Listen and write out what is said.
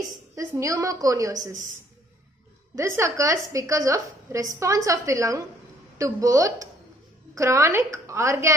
Is pneumoconiosis. This occurs because of response of the lung to both chronic organic.